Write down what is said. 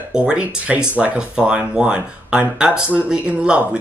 Already tastes like a fine wine. I'm absolutely in love with